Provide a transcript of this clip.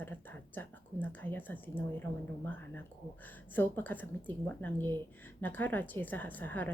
Dhataraṭṭhā ca, āgū nāgā yasassino, erāvaṇo mahānāgo sopāga samitiṃ vanaṃ. Ye nāgarāje sahasā haranti